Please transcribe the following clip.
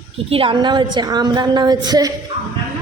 কি কি রান্না হয়েছে? আম রান্না হয়েছে।